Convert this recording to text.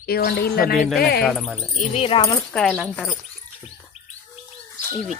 ఇదిగోండి ఇళ్ళనైతే ఇవి రామలకాయలు అంటారు ఇవి.